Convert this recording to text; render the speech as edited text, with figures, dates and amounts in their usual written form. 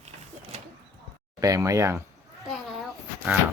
แปรงมายัง แปรงแล้ว อ้าว